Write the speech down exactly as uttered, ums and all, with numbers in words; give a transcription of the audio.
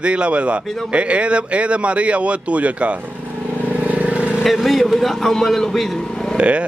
Di la verdad. ¿Es, es de, es de María o es tuyo el carro? Es mío, mira, aún más los vidrios. ¿Eh?